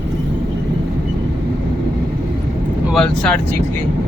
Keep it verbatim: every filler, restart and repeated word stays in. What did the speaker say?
Valsad Chikhli.